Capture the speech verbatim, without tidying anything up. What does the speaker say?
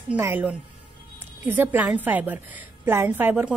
Nylon is a plant fiber. Plant fiber.